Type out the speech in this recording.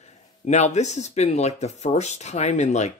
Now, this has been like the first time in like